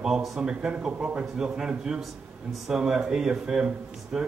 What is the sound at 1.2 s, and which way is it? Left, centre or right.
A man's voice, centre.